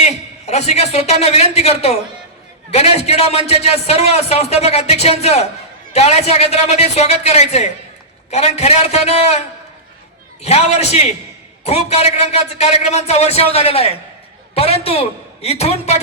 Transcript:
रसिक श्रोतांना विनंती करतो, गणेश क्रीडा मंचाच्या सर्व संस्थापक अध्यक्षांचं टाळ्याच्या गजरामध्ये स्वागत करायचंय, कारण खऱ्या अर्थानं ह्या वर्षी खूप कार्यक्रमांचा वर्षाव झालेला आहे, परंतु इथून.